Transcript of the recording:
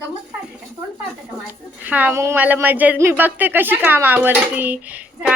गंमत पाहते का? तोंड पाहते का माझं? हा, मग मला मजा, मी बघते कशी काम आवरती.